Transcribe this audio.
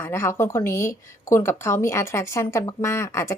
นะคะ คนคนนี้คุณกับเขามี attraction กันมาก ๆ อาจจะ